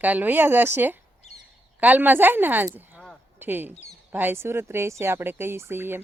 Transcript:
કાલ વૈયા જશે, કાલમાં જાય ને હાજ. ઠીક. ભાઈ સુરત રહે છે, આપણે કહીએ છીએ એમ.